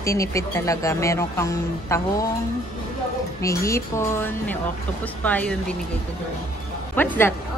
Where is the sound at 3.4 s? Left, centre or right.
Centre.